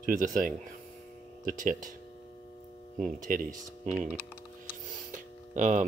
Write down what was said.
To the thing. The tit. Titties.